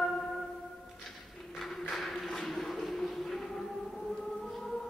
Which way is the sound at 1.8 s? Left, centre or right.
Centre.